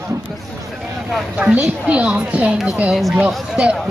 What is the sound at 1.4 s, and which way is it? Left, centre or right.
Speech, right.